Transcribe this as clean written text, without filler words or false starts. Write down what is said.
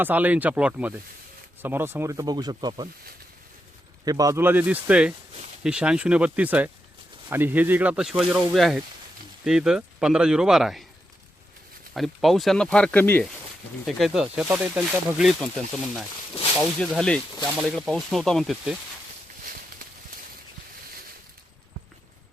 आलं यांच्या प्लॉटमध्ये. समोरासमोर इथं बघू शकतो आपण. हे बाजूला जे दिसतंय हे 8632 आहे आणि हे जे इकडं आता शिवाजीराव उभे आहेत ते इथं 15012 आहे. आणि पाऊस यांना फार कमी आहे. ते काय तर शेतात आहे त्यांच्या भगळीत, पण त्यांचं म्हणणं आहे पाऊस जे झाले ते आम्हाला इकडे पाऊस नव्हता म्हणतात ते.